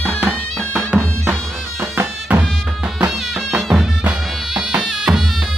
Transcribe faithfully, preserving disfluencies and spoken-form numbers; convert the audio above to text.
(no speech)